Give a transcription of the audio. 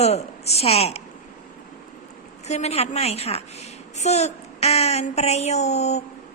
แฉะ ขึ้นบรรทัดใหม่ค่ะ ฝึกอ่านประโยค